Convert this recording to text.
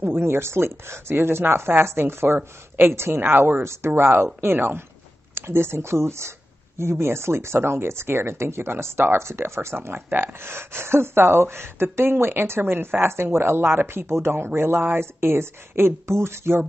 When you're asleep. So you're just not fasting for 18 hours throughout, you know, this includes you being asleep, so don't get scared and think you're going to starve to death or something like that. So the thing with intermittent fasting, what a lot of people don't realize is it boosts your